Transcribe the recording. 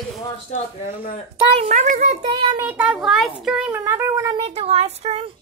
Get washed up here in a minute. Daddy, remember that day I made that live stream? Remember when I made the live stream?